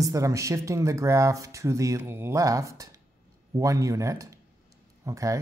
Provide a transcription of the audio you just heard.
That I'm shifting the graph to the left 1 unit, okay?